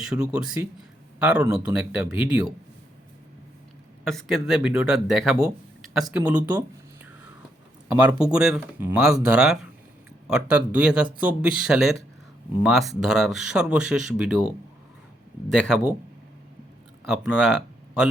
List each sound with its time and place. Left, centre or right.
0.0 s speech: centre
4.0 s speech: centre
7.9 s speech: centre
8.2 s speech: centre
15.5 s speech: centre
17.1 s speech: centre